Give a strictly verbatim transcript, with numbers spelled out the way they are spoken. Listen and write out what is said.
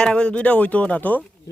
এর আগে দুইটা হইতো না তো।